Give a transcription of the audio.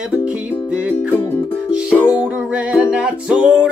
Keep their cool. Shoulder and I told.